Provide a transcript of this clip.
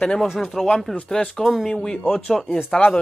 Tenemos nuestro OnePlus 3 con MIUI 8 instalado.